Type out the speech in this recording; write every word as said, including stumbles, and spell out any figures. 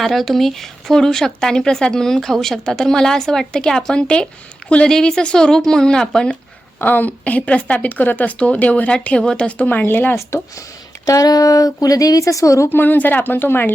नारळ तुम्ही फोडू शकता आणि प्रसाद म्हणून खाऊ शकता. तर मला असं वाटतं की आपण ते कुलदेवीचं स्वरूप म्हणून आपण हे प्रस्थापित करत असतो, देवघरात ठेवत असतो, मांडलेला असतो. तर कुलदेवीचं स्वरूप म्हणून जर आपण तो मांडला.